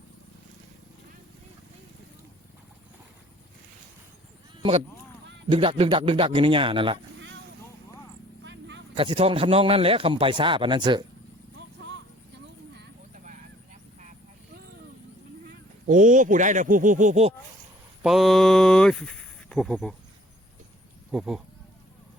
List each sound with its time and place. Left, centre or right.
5.5 s a man's voice: right
8.4 s a sound: right
9.0 s a man's voice: right
12.7 s horse: right
15.9 s speech: right
18.0 s speech: centre
21.1 s speech: centre